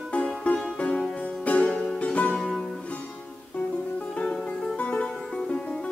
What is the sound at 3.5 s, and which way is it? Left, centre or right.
Music, centre.